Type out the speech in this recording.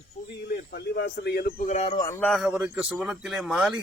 புவியிலே பள்ளிவாசலை எழுப்புகிறாரோ அல்லாஹ் அவருக்கு சுவனத்திலே மாளிகை.